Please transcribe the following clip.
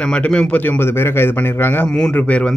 மட்டுமே 39 பேரை கைது பண்ணியிருக்காங்க. 3 பேர் வந்து